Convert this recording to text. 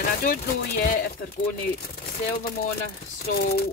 And I don't know yet if they're going to sell them on a stall.